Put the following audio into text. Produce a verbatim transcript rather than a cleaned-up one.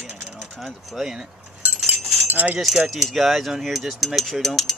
I got all kinds of play in it. I just got these guys on here just to make sure don't.